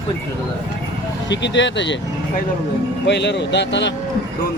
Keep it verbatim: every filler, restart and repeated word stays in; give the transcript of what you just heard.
पंचवीस हजार. ही किती आहे त्याचे? पहिलं रो. दाताला? दोन.